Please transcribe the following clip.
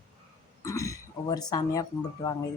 ஒவ்வொரு சாமியாக கும்பிட்டு வாங்க. இது.